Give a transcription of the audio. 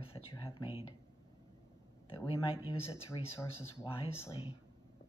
That you have made, that we might use its resources wisely.